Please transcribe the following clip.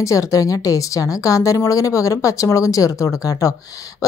ചേർത്ത് കഴിഞ്ഞാൽ ടേസ്റ്റാണ്. കാന്താരി മുളകിന് പകരം പച്ചമുളകും ചേർത്ത് കൊടുക്കാം കേട്ടോ. അപ്പോൾ